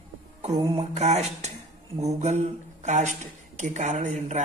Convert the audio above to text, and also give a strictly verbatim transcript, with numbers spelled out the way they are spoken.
Chromecast, Google cast के कारण।